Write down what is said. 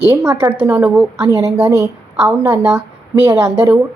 ఏం మాట్లాడుతున్నావు నువ్వు అని అనగానే, అవును నాన్న, మీ అందరూ.